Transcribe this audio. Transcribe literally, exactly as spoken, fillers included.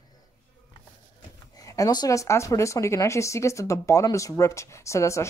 And also, guys, as for this one, you can actually see, guys, that the bottom is ripped. So that's